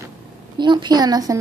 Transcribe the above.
You don't pee on nothing.